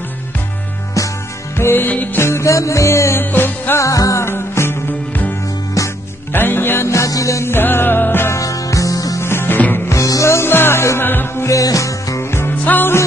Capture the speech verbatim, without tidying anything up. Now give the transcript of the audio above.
Hey to the man ပုခါတန်ရနာကြည်လန်တာလုံးမအိမ်မှာပူတယ်ဆောင်း။